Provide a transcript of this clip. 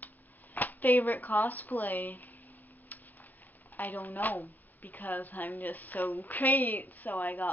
Favorite cosplay? I don't know, because I'm just so great, so I got